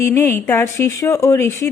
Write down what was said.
দিনেই তার শিষ্য ও ঋষি।